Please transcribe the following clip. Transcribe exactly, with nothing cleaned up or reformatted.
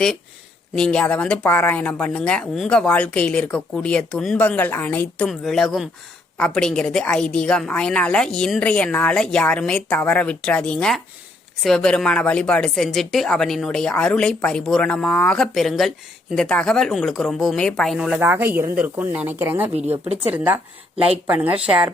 நீங்கள் அதை வந்து பாராயணம் பண்ணுங்க. உங்கள் வாழ்க்கையில் இருக்கக்கூடிய துன்பங்கள் அனைத்தும் விலகும் அப்படிங்கிறது ஐதீகம். அதனால் இன்றைய நாளை யாருமே தவற விட்டுறாதீங்க. சிவபெருமான வழிபாடு செஞ்சுட்டு அவனினுடைய அருளை பரிபூரணமாக பெறுங்கள். இந்த தகவல் உங்களுக்கு ரொம்பவுமே பயனுள்ளதாக இருந்திருக்கும்னு நினைக்கிறேங்க. வீடியோ பிடிச்சிருந்தா லைக் பண்ணுங்க, ஷேர்.